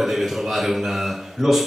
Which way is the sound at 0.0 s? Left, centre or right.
Centre.